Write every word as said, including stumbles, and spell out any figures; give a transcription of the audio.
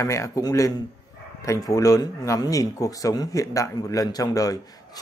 Mẹ cũng lên thành phố lớn ngắm nhìn cuộc sống hiện đại một lần trong đời.